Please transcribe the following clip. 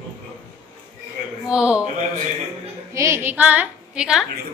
हो, हे काय, हे काय?